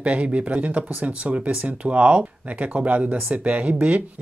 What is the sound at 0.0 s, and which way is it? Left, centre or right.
Speech, right.